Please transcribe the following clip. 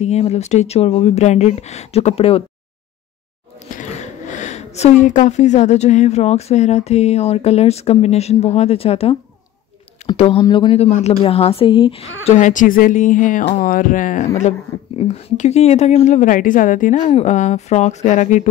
हैं, मतलब स्टिच और वो भी ब्रांडेड जो कपड़े होते। सो ये काफ़ी ज़्यादा जो है फ्रॉक्स वगैरह थे और कलर्स कम्बिनेशन बहुत अच्छा था। तो हम लोगों ने तो मतलब यहाँ से ही जो है चीज़ें ली हैं और मतलब क्योंकि ये था कि मतलब वैरायटी ज़्यादा थी ना फ्रॉक्स वगैरह की।